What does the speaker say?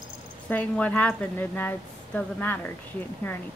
Saying what happened and that it doesn't matter because she didn't hear anything.